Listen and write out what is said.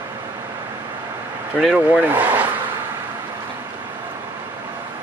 Tornado warning.